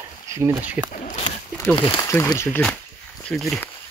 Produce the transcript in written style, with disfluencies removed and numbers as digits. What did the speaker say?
죽입니다, 죽여. 여보세요. 줄줄이, 줄줄이, 줄줄이.